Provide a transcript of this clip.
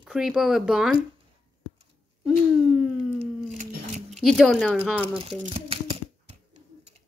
Creeper ve Bon. You don't know, huh, Muffin?